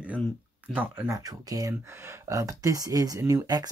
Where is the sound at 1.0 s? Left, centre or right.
Right.